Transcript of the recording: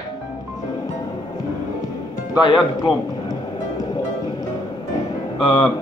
Da, jebi klomp.